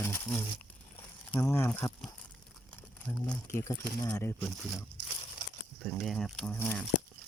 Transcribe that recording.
นี่ งามๆ ครับ เบิ่งๆ เก็บกับขึ้นมาเด้อเพิ่นพี่น้อง เผิ้งแดงครับ งามๆ